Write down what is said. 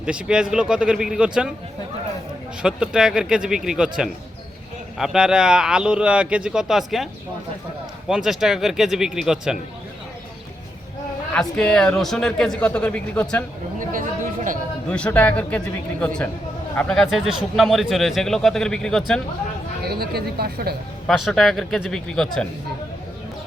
দেশি পেঁয়াজগুলো কত করে বিক্রি করছেন? 70 টাকা করে কেজি বিক্রি করছেন। আপনার আলুর কেজি কত আজকে? 50 টাকা করে কেজি বিক্রি করছেন। আজকে রসুনের কেজি কত করে বিক্রি করছেন? রসুনের কেজি 200 টাকা। 200 টাকা করে কেজি বিক্রি করছেন। আপনার কাছে যে শুকনা মরিচ রয়েছে, এগুলো কত করে বিক্রি করছেন? এগুলো কেজি 500 টাকা। 500 টাকা করে কেজি বিক্রি করছেন।